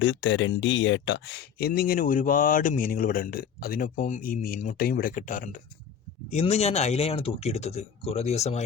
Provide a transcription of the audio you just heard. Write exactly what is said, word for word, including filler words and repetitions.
തെരണ്ടി, ഏട്ട എന്നിങ്ങനെ ഒരുപാട് മീനുകൾ ഇവിടെ ഉണ്ട്. അതിനൊപ്പം ഈ മീൻമുട്ടയും ഇവിടെ കിട്ടാറുണ്ട്. ഇന്ന് ഞാൻ അയിലയാണ് തൂക്കിയെടുത്തത്. കുറേ ദിവസമായി.